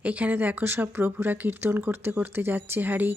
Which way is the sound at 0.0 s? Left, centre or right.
Centre.